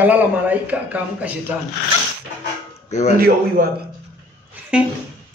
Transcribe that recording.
Akalala malaika, akaamka shetani. Ndio huyu hapa.